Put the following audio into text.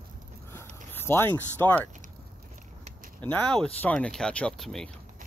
Flying start. And now it's starting to catch up to me.